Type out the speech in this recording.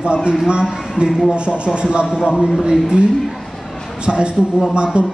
Fatimah nggih kula sok-sok silaturahmi mriki. Saestu kula matur.